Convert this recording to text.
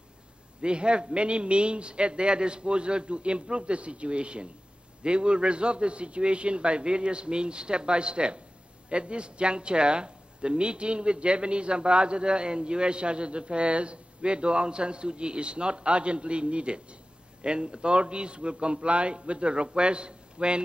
They have many means at their disposal to improve the situation. They will resolve the situation by various means step by step. At this juncture, the meeting with Japanese ambassador and U.S. Chargé d'Affaires with Daw Aung San Suu Kyi is not urgently needed, and authorities will comply with the request when